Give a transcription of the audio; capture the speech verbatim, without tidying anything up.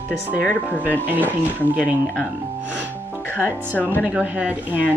This there to prevent anything from getting um, cut. So I'm gonna go ahead and